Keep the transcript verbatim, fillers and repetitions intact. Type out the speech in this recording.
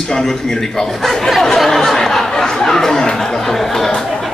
Gone to a community college. That's all I'm saying. Just a little bit of money left over for that.